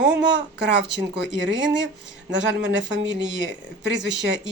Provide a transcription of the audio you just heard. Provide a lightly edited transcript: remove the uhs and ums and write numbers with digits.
Кравченко Ірини. На жаль, мене фамілії, прізвища.